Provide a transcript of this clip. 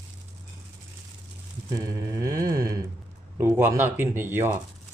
ดูความน่ากินนี่ยอด